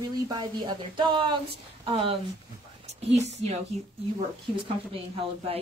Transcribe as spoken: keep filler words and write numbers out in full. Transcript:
Really by the other dogs. Um, he's, you know, he you were he was comfortable being held by.